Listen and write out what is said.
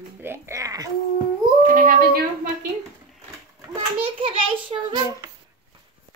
Can I have it now, Joaquin? Mommy, can I show them?